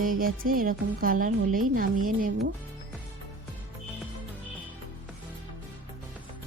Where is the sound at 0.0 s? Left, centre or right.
Right.